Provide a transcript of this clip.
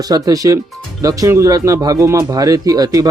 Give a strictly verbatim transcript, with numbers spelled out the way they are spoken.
વરસાદ થશે. દક્ષિણ ગુજરાતના ભાગોમાં ભારેથી અતિભારે.